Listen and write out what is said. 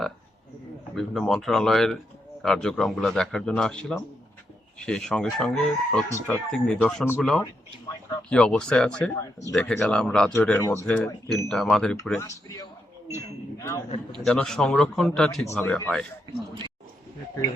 বিভিন্ন মন্ত্রণালয়ের কার্যক্রমগুলো দেখার জন্য আসছিলাম। সেই সঙ্গে সঙ্গে প্রত্নতাত্ত্বিক নিদর্শনগুলোও কি অবস্থায় আছে দেখে গেলাম। রাজৈরের মধ্যে তিনটা, মাদারীপুরে, যেন সংরক্ষণটা ঠিকভাবে হয়।